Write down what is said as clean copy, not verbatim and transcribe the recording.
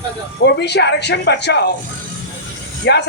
OBC आरक्षण बचाव या.